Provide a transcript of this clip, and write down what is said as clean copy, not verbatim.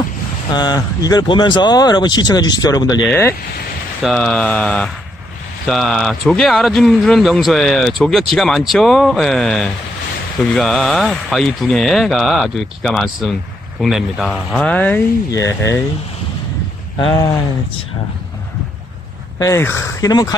아, 이걸 보면서 여러분 시청해 주십시오, 여러분들. 예. 자, 조개 알아주는 명소예요. 조개가 기가 많죠? 예. 저기가 바위 둥해가 아주 기가 많은 동네입니다. 아이, 예. 아이, 참. 에휴, 이러면.